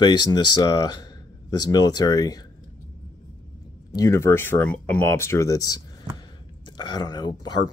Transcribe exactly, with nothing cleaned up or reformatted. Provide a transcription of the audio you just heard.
Space in this, uh, this military universe for a, a mobster that's, I don't know,